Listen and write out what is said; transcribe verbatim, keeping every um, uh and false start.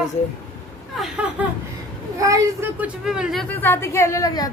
Guys इसको कुछ भी मिल जाए उसके साथ ही खेलने लग जाता।